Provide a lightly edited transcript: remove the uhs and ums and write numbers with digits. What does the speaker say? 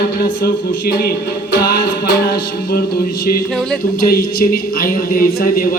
आपल्या सहखुशीने 5, 50, 100, 200 तुमच्या इच्छेने आयर द्यायचा देवा.